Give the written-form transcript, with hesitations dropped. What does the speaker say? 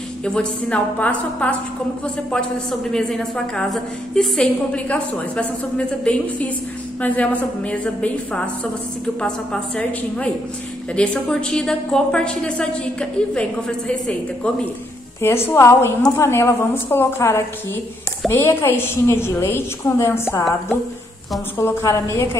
Eu vou te ensinar o passo a passo de como que você pode fazer sobremesa aí na sua casa e sem complicações. Vai ser uma sobremesa bem difícil, mas é uma sobremesa bem fácil, só você seguir o passo a passo certinho aí. Já deixa sua curtida, compartilha essa dica e vem conferir essa receita comigo. Pessoal, em uma panela vamos colocar aqui meia caixinha de leite condensado. Vamos colocar a meia